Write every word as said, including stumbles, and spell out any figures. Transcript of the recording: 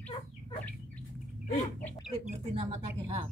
Ih, ngerti nama take ha.